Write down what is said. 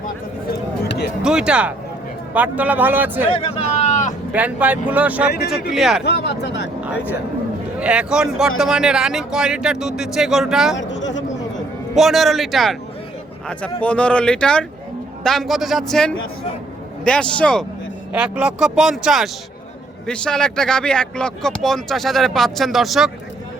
দুইটা। পাটতলা ভালো আছে, ব্যান্ড পাইপ গুলো সবকিছু ক্লিয়ার। এখন বর্তমানে রানিং কয় লিটার দুধ দিচ্ছে এই গরুটা? 15 লিটার। আচ্ছা, 15 লিটার। দাম কত যাচ্ছেন? 150, 1,50,000। বিশাল একটা গাভী 1,50,000-এ পাচ্ছেন দর্শক।